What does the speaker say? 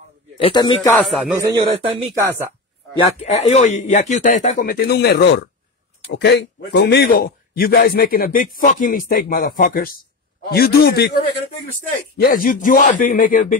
Esta es mi casa. No, señora, esta es mi casa. Y aquí ustedes están cometiendo un error. ¿Ok? Conmigo, you guys making a big fucking mistake, motherfuckers. You do big. We're making a big mistake. Yes, you are making a big.